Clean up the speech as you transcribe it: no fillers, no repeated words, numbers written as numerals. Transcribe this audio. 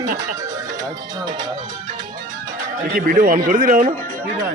তুই কি video on করে দিলে না?